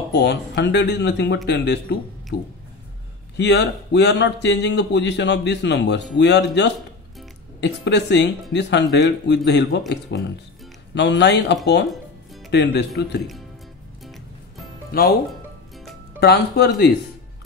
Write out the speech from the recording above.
Upon 100 is nothing but 10 raised to 2. Here we are not changing the position of these numbers. We are just expressing this 100 with the help of exponents. Now 9 upon 10 raised to 3. Now transfer this.